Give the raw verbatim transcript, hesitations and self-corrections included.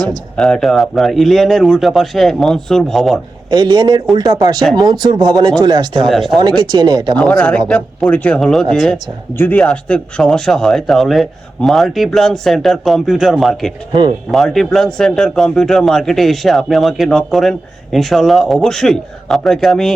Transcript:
আচ্ছা। এটা আপনার ইলিয়ানের উল্টা পাশে মনসুর ভবন। এই লেনের উল্টা পাশে হ্যাঁ। মনসুর ভবনে চলে আসতে হবে। অনেকে চেনে এটা মনসুর আবার আরেকটা ভবন। পরিচয় হলো যে আচ্ছা, আচ্ছা। যদি আসতে সমস্যা হয় তাহলে Multiplan centre computer market, হুম। Multiplan centre computer মার্কেটে এসে আপনি আমাকে নক করেন, ইনশাল্লাহ অবশ্যই আপনাকে আমি।